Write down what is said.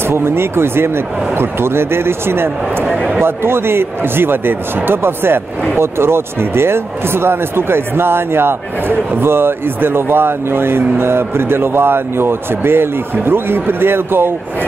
Spomenikov izjemne kulturne dediščine, pa tudi živa dediščina. To je pa vse od ročnih del, ki so danes tukaj, znanja v izdelovanju in pridelovanju čebeljih in drugih pridelkov.